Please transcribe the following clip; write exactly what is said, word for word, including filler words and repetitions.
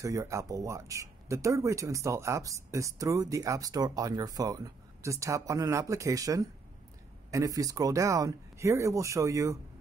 To your Apple Watch. The third way to install apps is through the App Store on your phone. Just tap on an application, and if you scroll down, here it will show you